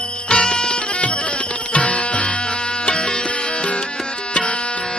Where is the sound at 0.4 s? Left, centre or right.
Left.